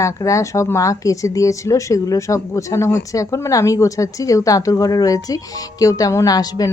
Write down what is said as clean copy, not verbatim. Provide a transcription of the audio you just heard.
ন্যাকড়া সব মা কেচে দিয়েছিল, সেগুলো সব গোছানো হচ্ছে এখন। মানে আমি গোছাচ্ছি, যেহেতু আঁতুর ঘরে রয়েছি, কেউ তেমন আসবে না।